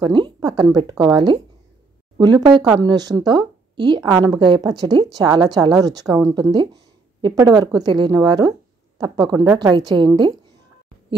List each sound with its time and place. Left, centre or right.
0.0 s a woman's voice: centre